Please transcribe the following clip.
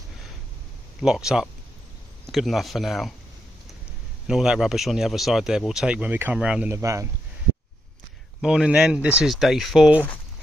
Locked up, good enough for now. And all that rubbish on the other side there we'll take when we come round in the van. Morning then, this is day 4.